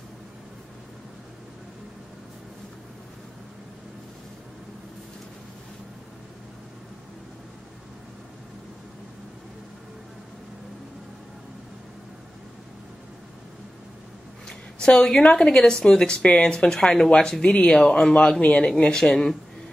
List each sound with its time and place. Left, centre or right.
14.5 s a woman's voice: centre
18.4 s a woman's voice: left